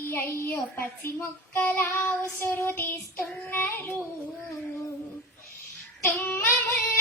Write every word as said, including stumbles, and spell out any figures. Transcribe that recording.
అయ్యో పసి మొక్కలా ఉసురు తీస్తున్నారు. తుమ్మ.